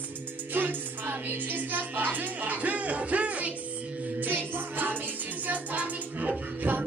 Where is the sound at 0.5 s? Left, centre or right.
Right.